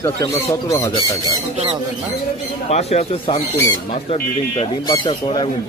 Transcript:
চাচ্ছি আমরা 17,000 টাকা। 17,000 না? পাশে আছে সানকুনুর, master breeding pair, ডিম বাচ্চা করা এবং।